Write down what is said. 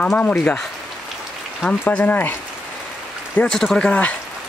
雨漏りが半端じゃない。ではちょっとこれから。